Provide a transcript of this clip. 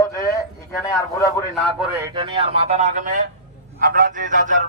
যে এখানে আর ঘোরাঘুরি না করে, এটা নিয়ে আর মাথা না ঘেমে আপনারা যে যার যার।